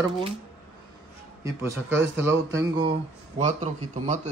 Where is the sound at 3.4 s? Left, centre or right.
Right.